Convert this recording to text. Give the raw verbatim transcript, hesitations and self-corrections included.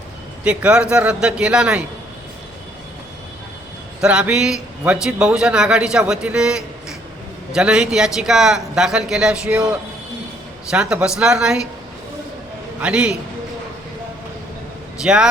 ते कर जर रद्द केला नाही तर आम्ही वंचित बहुजन आघाडीच्या वतीने जनहित याचिका दाखल केल्याशिवाय शांत बसणार नाही. आणि ज्या.